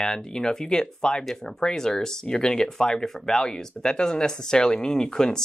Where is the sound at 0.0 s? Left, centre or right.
Centre.